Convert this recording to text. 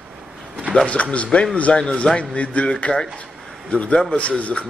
ער דארף זיך מתבונן זיין אין זיין נידעריגקייט, דורך דעם וואס ער איז זיך.